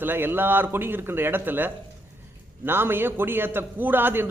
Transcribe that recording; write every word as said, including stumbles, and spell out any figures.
எல்லார் கொடியும் இருக்கின்ற இடத்துல நாம ஏன் கொடி ஏற்றக்கூடாது என்று.